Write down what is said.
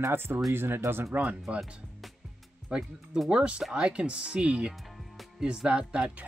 That's the reason it doesn't run. But like the worst I can see is that that